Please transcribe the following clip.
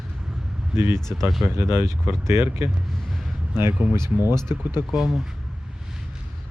Дивіться, так виглядають квартирки на якомусь мостику такому.